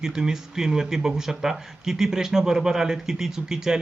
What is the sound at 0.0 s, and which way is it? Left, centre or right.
A man's voice, centre.